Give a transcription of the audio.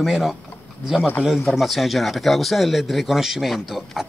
O meno, diciamo per l'informazione generale, perché la questione del riconoscimento a